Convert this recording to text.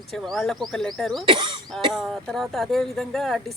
వాళ్ళకు ఒక లెటరు, తర్వాత అదేవిధంగా.